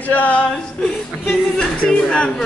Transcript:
Josh. This is a team effort.